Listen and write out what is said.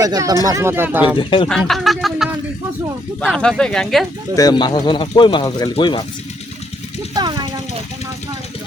মাছ মারতাম। মাছ আছে গ্যাঙ্গে? তে মাছ আছে না? কই মাছ আছে খালি? কই মাছ?